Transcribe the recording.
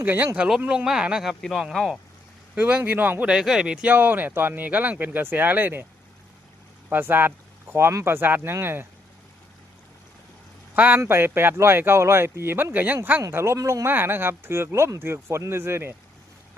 ก็ยังถล่มลงมานะครับ พี่น้องเฮา คือเบิ่งพี่น้องผู้ใดเคยไปเที่ยวเนี่ยตอนนี้กำลังเป็นกระแสเลยนี่ ปราสาทขอมปราสาทหยังไง ผ่านไป800 900 ปี มันก็ยังพังถล่มลงมานะครับถือกลมถือกฝนซื่อๆนี่